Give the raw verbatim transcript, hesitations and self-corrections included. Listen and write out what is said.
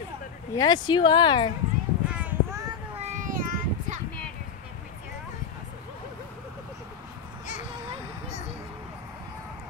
Yes, you are. I'm all the way on top.